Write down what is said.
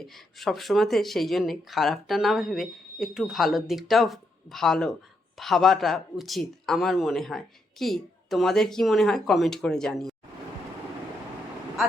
সবসময়তে সেই জন্যে খারাপটা না ভেবে একটু ভালোর দিকটাও ভালো ভাবাটা উচিত আমার মনে হয়। কি তোমাদের কি মনে হয় কমেন্ট করে জানিও।